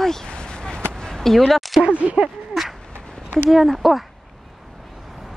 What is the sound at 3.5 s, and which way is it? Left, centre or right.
Speech, centre.